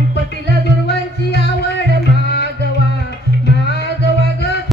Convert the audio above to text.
गणपतीला दुर्वांची आवड, मागवा मागवा ग.